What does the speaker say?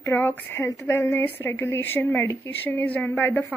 Drugs, health wellness, regulation, medication is done by the